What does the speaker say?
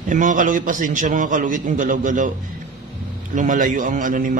Eh mga kalugit, pasensya mga kalugit kung galaw-galaw lumalayo ang ano ni.